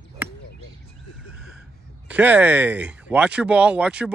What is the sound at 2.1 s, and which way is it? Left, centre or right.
Speech, centre.